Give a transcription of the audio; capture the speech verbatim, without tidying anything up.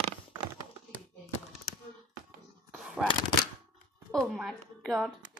Crap. Oh my god.